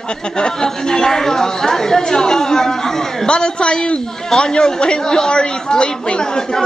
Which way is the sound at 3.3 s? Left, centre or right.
Left.